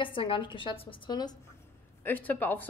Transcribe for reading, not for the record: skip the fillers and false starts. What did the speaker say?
Gestern gar nicht geschätzt, was drin ist. Ich tippe auf